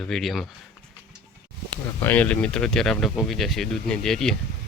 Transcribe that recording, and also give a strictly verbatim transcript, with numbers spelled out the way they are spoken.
વિડીયોમાં. ફાઇનલી મિત્રો, અત્યારે આપણે પહોંચી જઈએ દૂધની ડેરીએ.